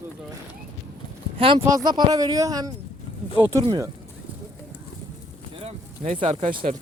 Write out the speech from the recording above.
Hem fazla para veriyor hem oturmuyor. Neyse arkadaşlar.